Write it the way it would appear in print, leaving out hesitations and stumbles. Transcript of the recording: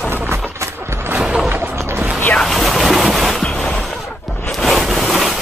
Ja.